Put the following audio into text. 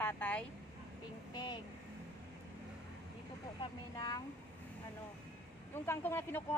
Tatay Pingping. Dito po kami ng ano, yung kangkong na kinukuha.